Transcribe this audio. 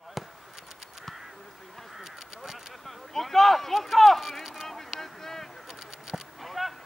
Drucker, Drucker!